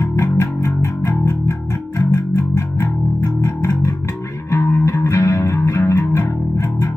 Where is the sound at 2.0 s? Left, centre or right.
Left.